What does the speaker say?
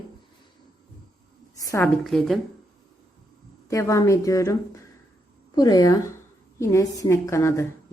Sabitledim. Devam ediyorum. Buraya yine sinek kanadı.